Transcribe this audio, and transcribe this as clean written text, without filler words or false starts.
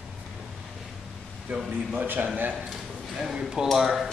Don't need much on that. And we pull our